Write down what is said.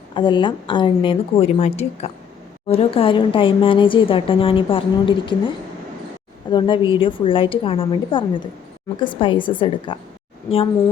അതെല്ലാം ആ എണ്ണയിൽ നിന്ന് കോരി മാറ്റി വെക്കാം. ഓരോ കാര്യവും ടൈം മാനേജ് ചെയ്താട്ടോ ഞാനീ പറഞ്ഞുകൊണ്ടിരിക്കുന്നത്. അതുകൊണ്ട് ആ വീഡിയോ ഫുള്ളായിട്ട് കാണാൻ വേണ്ടി പറഞ്ഞത്. നമുക്ക് സ്പൈസസ് എടുക്കാം. ഞാൻ